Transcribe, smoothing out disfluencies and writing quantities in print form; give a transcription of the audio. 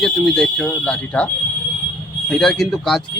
যে তুমি দেখছো লাঠিটা, এটার কিন্তু কাজ কি?